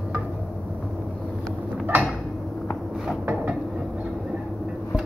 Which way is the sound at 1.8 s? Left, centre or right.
Right.